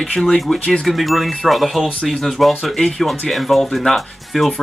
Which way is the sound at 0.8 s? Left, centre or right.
Centre.